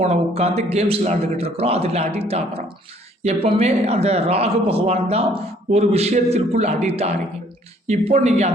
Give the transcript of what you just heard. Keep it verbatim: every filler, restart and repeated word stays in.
உட்காந்து கேம்ஸ் விளாண்டுக்கிட்டு இருக்கிறோம், அதில் அடிக்ட் ஆகிறோம். எப்போவுமே அந்த ராகு பகவான் தான் ஒரு விஷயத்திற்குள் அடிக்ட் ஆகிறீங்க. இப்போ நீங்கள்.